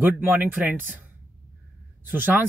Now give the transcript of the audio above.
Good morning friends. Sushant.